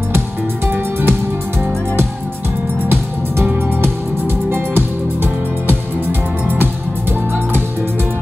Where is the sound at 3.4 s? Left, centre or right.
Right.